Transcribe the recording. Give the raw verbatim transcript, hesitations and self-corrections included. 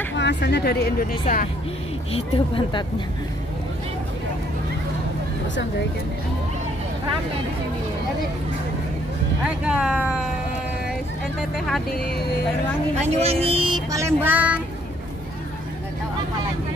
Wah, asalnya dari Indonesia. Itu pantatnya. Usah nggak ikan. Rame di sini. Hai guys, N T T hadir. Banyuwangi, Banyuwangi, Palembang. Nggak tahu apa lagi.